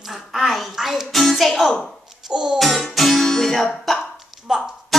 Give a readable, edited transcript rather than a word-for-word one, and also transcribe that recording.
I. I. Say O. O. With a B. B.